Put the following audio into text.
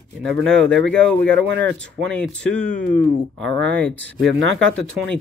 You never know. There we go. We got a winner, 22. All right. We have not got the 20.